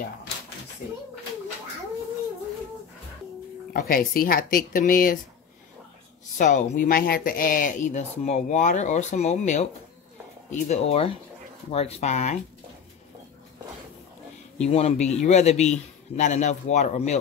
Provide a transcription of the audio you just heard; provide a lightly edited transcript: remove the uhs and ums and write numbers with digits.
Y'all, let's see. Okay, see how thick them is? So we might have to add either some more water or some more milk. Either or works fine. You rather be not enough water or milk.